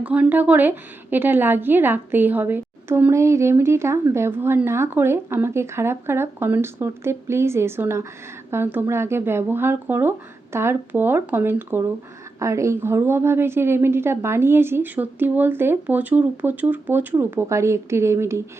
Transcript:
ঘন্টা করে এটা লাগিয়ে রাখতেই হবে। তোমরা এই রেমেডিটা ব্যবহার না করে আমাকে খারাপ খারাপ কমেন্টস করতে প্লিজ এসো না, কারণ তোমরা আগে ব্যবহার করো, তারপর কমেন্ট করো। আর এই ঘরোয়াভাবে যে রেমেডিটা বানিয়েছি, সত্যি বলতে প্রচুর প্রচুর প্রচুর উপকারী একটি রেমেডি।